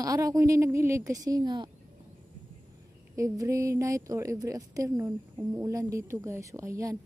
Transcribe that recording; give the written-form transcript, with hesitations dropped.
Araw ko hindi nagdilig kasi nga every night or every afternoon umuulan dito, guys. So ayan.